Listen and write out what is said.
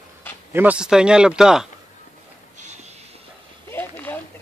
Είμαστε στα 9 λεπτά.